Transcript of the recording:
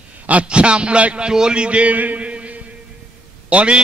আচ্ছা, আমরা একটু অলিদের অনেক।